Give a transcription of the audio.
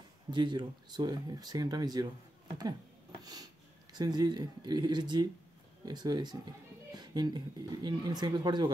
G0, so second term is 0. Okay, since G it is G, so in second place what is occur?